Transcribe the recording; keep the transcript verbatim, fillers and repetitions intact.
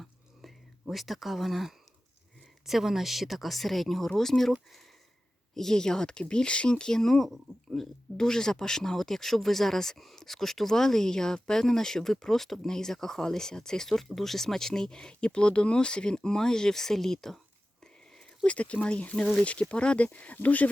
Ось така вона. Це вона ще така середнього розміру. Є ягодки більшенькі, ну, дуже запашна. От якщо б ви зараз скуштували, я впевнена, що ви просто в неї закохалися. Цей сорт дуже смачний і плодоносить він майже все літо. Ось такі малі невеличкі поради. Дуже